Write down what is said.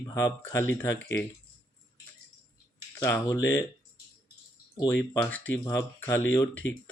ভাব খালি থাকে, তাহলে ওই পাঁচটি ভাব খালিও ঠিক।